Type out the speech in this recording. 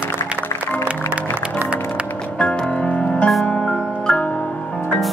(no speech)